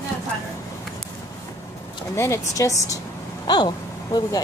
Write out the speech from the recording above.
And then it's just, oh, what we got?